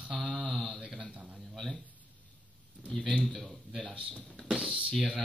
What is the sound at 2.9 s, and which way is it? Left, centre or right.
Speech, left.